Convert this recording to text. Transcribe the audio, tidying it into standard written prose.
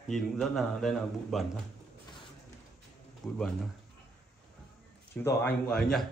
Nhìn cũng rất là, đây là bụi bẩn thôi. Bụi bẩn thôi. Chứng tỏ anh cũng ấy nhỉ.